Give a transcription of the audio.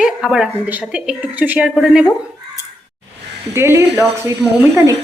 আবার আপনাদের সাথে একটু কিছু শেয়ার করে নেব। Daily blogs with Moumita.